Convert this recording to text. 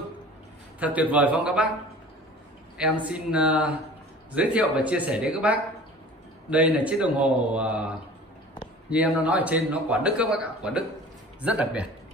Thật tuyệt vời phải không các bác? Em xin giới thiệu và chia sẻ đến các bác. Đây là chiếc đồng hồ như em đã nói ở trên, nó của Đức các bác ạ, của Đức, rất đặc biệt.